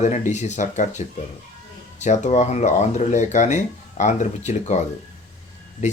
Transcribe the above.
DC సర్కార్ చెప్పారు. శాతవాహనులు ఆంధ్రులే కానీ ఆంధ్రభృత్యులు కాదు.